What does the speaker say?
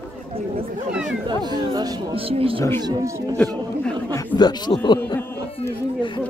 Дошло. Еще, еще, еще, еще, еще. Дошло. Не жалел.